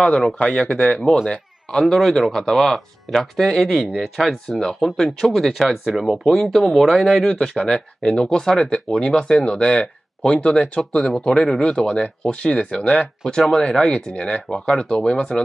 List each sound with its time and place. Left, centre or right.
0.4 s speech: left
0.7 s speech: centre
4.5 s speech: centre
7.6 s speech: centre
12.8 s speech: left
13.3 s speech: centre